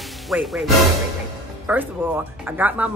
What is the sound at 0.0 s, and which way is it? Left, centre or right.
Music, centre.